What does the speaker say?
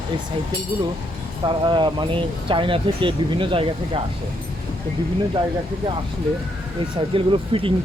এই সাইকেলগুলো তারা মানে চায়না থেকে বিভিন্ন জায়গা থেকে আসে। তো বিভিন্ন জায়গা থেকে আসলে এই সাইকেলগুলো ফিটিং।